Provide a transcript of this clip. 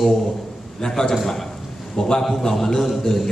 และก็จังหวัด บอกว่าพวกเรามาเริ่มเดิน